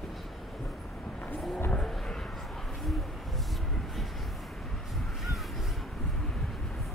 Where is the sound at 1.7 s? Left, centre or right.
Centre.